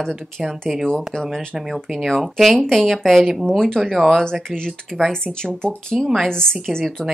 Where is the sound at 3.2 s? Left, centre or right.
Centre.